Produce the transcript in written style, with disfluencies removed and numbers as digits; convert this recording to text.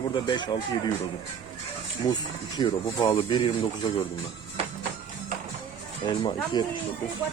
Burada 5, 6, 7 eurodur. Muz 2 euro. Bu pahalı. 1.29'a gördüm ben. Elma 2.79.